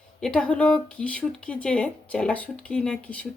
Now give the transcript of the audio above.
এটা হলো কি শুটকি, যে চেলা শুটকি না কি শুটকি।